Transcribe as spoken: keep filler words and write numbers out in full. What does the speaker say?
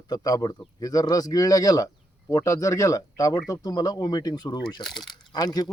ताबडतोब हे जर रस गिळला गेला, पोटात जर गेला, ताबडतोब तुम्हाला वोमिटिंग सुरू होऊ शकतं. आणखी.